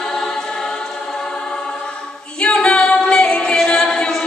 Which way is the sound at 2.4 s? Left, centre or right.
Left.